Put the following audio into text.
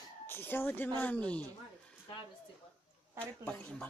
Ce se aude, mami? Tare plânge.